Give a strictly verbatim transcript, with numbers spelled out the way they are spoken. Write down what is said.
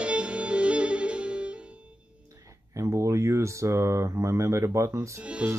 And we will use uh, my memory buttons because